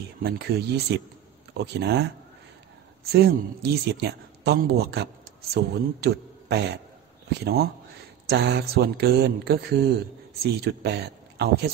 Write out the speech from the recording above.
มันคือ 20 โอเคนะ ซึ่ง 20 เนี่ยต้องบวกกับ 0.8 โอเคเนาะ จากส่วนเกินก็คือ 4.8 เอาแค่